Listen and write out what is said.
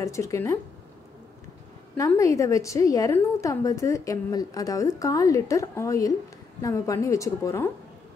அரைச்சிருக்கேன்னு. நம்ம இதை வச்சு 250 ml, அதாவது 1/4 லிட்டர் ஆயில் நம்ம பண்ணி வச்சுக்க போகிறோம்.